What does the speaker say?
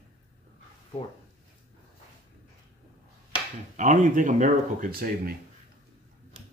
4. Okay. I don't even think a miracle could save me.